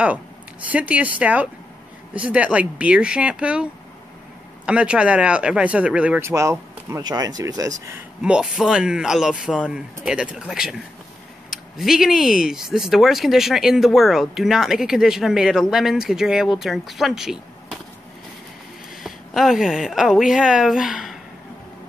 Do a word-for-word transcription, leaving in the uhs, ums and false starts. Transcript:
Oh, Cynthia Stout. This is that, like, beer shampoo. I'm gonna try that out. Everybody says it really works well. I'm gonna try and see what it says. More fun. I love fun. Add that to the collection. Veganese. This is the worst conditioner in the world. Do not make a conditioner made out of lemons because your hair will turn crunchy. Okay. Oh, we have...